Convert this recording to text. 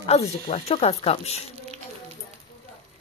Azıcık var. Çok az kalmış.